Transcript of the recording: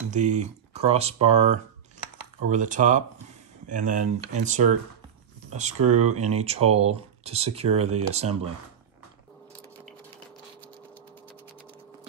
The crossbar over the top and then insert a screw in each hole to secure the assembly.